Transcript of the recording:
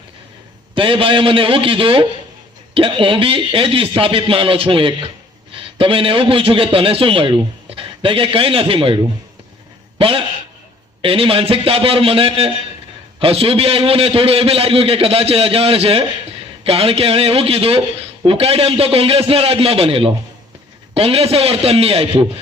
તો એ ભાઈએ મને એવું કીધું કે હું બી એ જ વિસ્થાપિત માનો છું એક. તો મેં એને એવું પૂછ્યું કે તને શું મળ્યું? તો કે કંઈ નથી મળ્યું. પણ એની માનસિકતા પર મને હસવું બી આવ્યું ને થોડું એ બી લાગ્યું કે કદાચ એ અજાણ છે, કારણ કે એણે એવું કીધું, ઉકાઈ ડેમ તો કોંગ્રેસના રાજમાં બનેલો, કોંગ્રેસે વળતર નહીં આપ્યું.